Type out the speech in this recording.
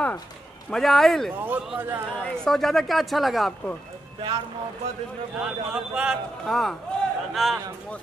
हाँ, मजा आयल? बहुत मजा आया। सबसे ज्यादा क्या अच्छा लगा आपको? प्यार मोहब्बत इसमें बहुत। हाँ।